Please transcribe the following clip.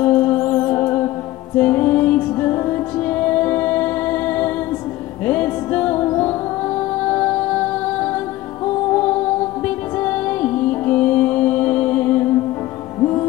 Takes the chance, it's the one who won't be taken. Who